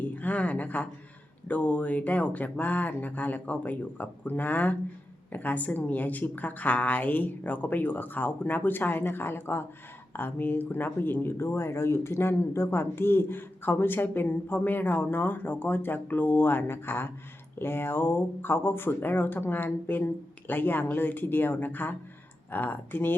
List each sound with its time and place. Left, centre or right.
0.0 s a woman's voice: left